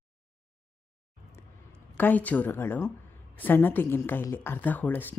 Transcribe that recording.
ಕಾಯಿ ಚೂರುಗಳು, ಸಣ್ಣ ತೆಂಗಿನಕಾಯಲ್ಲಿ ಅರ್ಧ ಹೋಳಷ್ಟು.